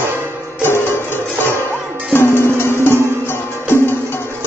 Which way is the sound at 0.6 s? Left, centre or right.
Left.